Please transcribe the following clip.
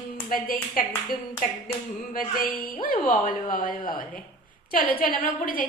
বাজাই টাকডুম টাকডুম বাজাই, ওলে বাবালে বাবালে বাবালে। চলো চলো আমরা উপরে যাই।